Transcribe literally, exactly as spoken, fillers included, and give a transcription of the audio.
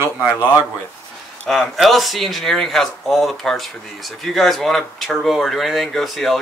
Built my log with. Um, L C Engineering has all the parts for these. If you guys want a turbo or do anything, go see L